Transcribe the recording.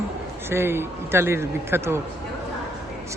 সেই ইটালির বিখ্যাত।